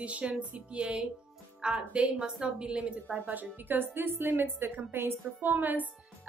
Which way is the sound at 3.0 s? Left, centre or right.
Right.